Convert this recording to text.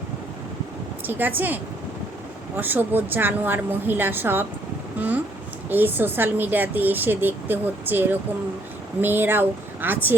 ঠিক আছে? অসভ্য জানোয়ার মহিলা সব। এই সোশ্যাল মিডিয়াতে এসে দেখতে হচ্ছে এরকম মেয়েরাও আছে।